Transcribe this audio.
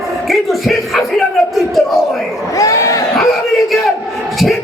কিন্তু শেখ হাসিনার নেতৃত্বে নয়। আওয়ামী লীগের শেখ।